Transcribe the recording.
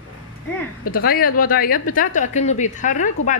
بتغير الوضعيات بتاعته اكنه بيتحرك وبعد.